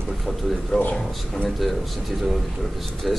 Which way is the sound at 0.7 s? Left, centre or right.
Centre.